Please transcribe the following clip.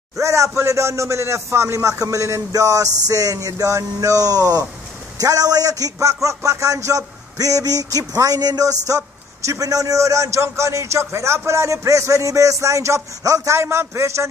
Red Apple, you don't know Millionaire Family, Macamillion and Dawson, you don't know. Tell her where you kick back, rock back and drop. Baby, keep whining, don't stop. Chipping down the road and junk on the truck. Red Apple at the place where the baseline drop. Long time I'm patient.